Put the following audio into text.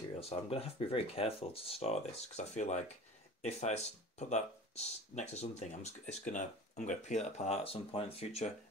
So I'm going to have to be very careful to store this, because I feel like if I put that next to something, I'm going to peel it apart at some point in the future.